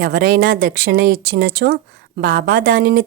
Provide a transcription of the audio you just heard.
ఎవరైనా దక్షిణ ఇచ్చినచో బాబా దానిని